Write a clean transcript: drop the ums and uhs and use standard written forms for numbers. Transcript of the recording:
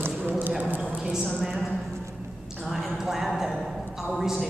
Thrilled to have a court case on that, and glad that our reasoning.